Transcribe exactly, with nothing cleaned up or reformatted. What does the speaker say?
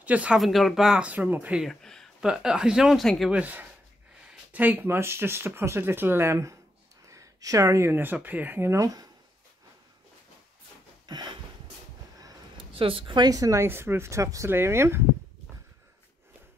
Just haven't got a bathroom up here. But I don't think it would take much just to put a little um, shower unit up here, you know. So it's quite a nice rooftop solarium.